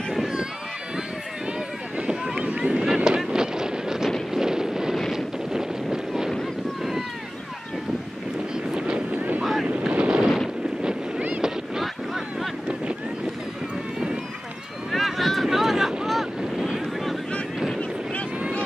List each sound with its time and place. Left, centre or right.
0.1 s a sound: centre
2.0 s a sound: centre
3.3 s wind noise: centre
6.8 s boat: centre
8.7 s boat: right
9.1 s wind noise: right
9.4 s boat: centre
9.9 s a sound: right
10.8 s boat: right
11.8 s a sound: centre
14.9 s boat: centre
16.1 s wind noise: centre